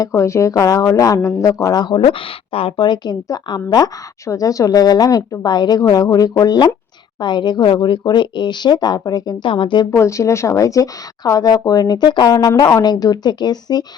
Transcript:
হইচই করা হলো, আনন্দ করা হলো। তারপরে কিন্তু আমরা সোজা চলে গেলাম, একটু বাইরে ঘোরাঘুরি করলাম। বাইরে ঘোরাঘুরি করে এসে তারপরে কিন্তু আমাদের বলছিল সবাই যে খাওয়া দাওয়া করে নিতে, কারণ আমরা অনেক দূর থেকে এসেছি।